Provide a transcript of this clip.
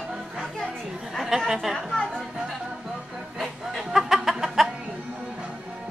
I got you. I got you. I'm watching.